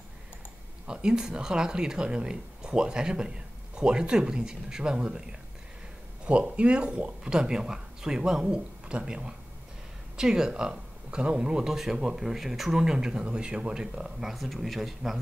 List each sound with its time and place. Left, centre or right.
0.8 s speech: centre
14.3 s speech: centre